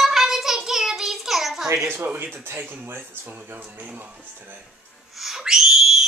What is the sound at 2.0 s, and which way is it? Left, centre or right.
Speech, right.